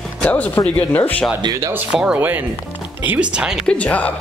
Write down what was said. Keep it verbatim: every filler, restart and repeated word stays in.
That was a pretty good Nerf shot, dude. That was far away and he was tiny. Good job.